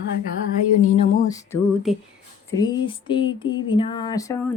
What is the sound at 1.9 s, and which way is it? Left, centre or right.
Speech, centre.